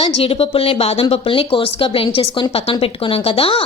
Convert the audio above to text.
జీడిపప్పుల్ని బాదం పప్పుల్ని కోర్స్గా బ్లెండ్ చేసుకొని పక్కన పెట్టుకున్నాం కదా.